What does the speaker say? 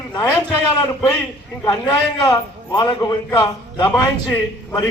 న్యాయం చేయాలని పోయి ఇంకా అన్యాయంగా వాళ్ళకు ఇంకా దబాయించి మరి.